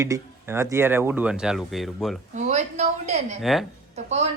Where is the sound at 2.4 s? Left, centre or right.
Right.